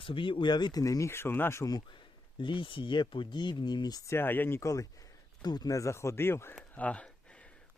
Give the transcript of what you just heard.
Собі уявити не міг, що в нашому лісі є подібні місця. Я ніколи тут не заходив, а